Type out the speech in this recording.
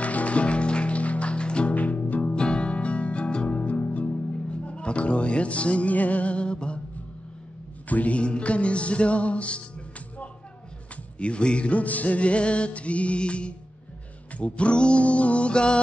Покроется небо пылинками звезд, и выгнутся ветви упруго.